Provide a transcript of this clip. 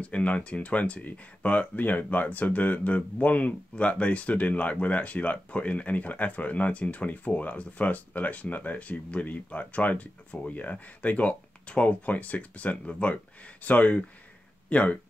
In 1920, but you know, like, so the one that they stood in, like, where they actually like put in any kind of effort in 1924, that was the first election that they actually really like tried for. Yeah, they got 12.6% of the vote. So, you know,